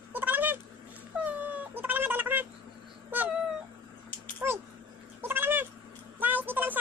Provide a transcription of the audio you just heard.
Dito ka lang ha. Dito ka lang ha, doon ako ha. Nel. Uy. Dito ka lang ha. Guys, dito lang siya.